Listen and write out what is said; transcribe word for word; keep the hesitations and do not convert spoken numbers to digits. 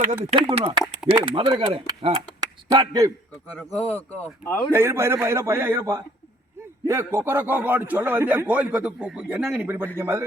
தெரிக்கணும். ஏய் மதுரைக்காரன், ஆ start game. Kokkarakko கோ. ஏய், இருப்பா இருப்பா இருப்பா, ஏ இருப்பா. ஏ கொக்கர கோகோன்னு சொல்ல வந்தே கோயில் கொத்து கொ- கொ- என்னங்க நீ இப்படி பண்ணீங்க மதுரை?